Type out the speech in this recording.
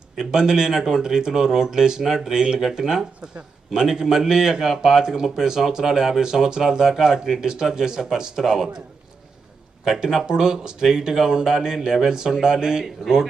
ఇబ్బంది లేనటువంటి రీతిలో రోడ్లు వేసినా, డ్రైన్లు కట్టినా మనకి మళ్ళీ ఒక 25-30 సంవత్సరాలు, 50 సంవత్సరాల దాకా వాటిని డిస్టర్బ్ చేసే పరిస్థితి రావద్దు. కట్టినప్పుడు స్ట్రైట్గా ఉండాలి, లెవెల్స్ ఉండాలి, రోడ్.